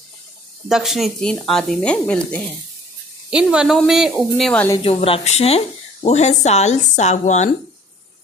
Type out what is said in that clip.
दक्षिणी चीन आदि में मिलते हैं। इन वनों में उगने वाले जो वृक्ष हैं वो है साल, सागवान।